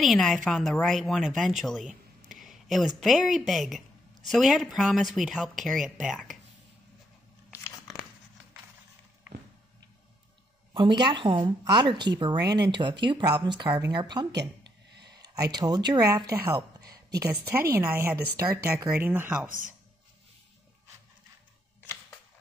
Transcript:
And I found the right one eventually. It was very big, so we had to promise we'd help carry it back. When we got home, Otterkeeper ran into a few problems carving our pumpkin. I told Giraffe to help because Teddy and I had to start decorating the house.